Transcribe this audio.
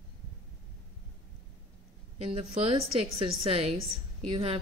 In the first exercise, you have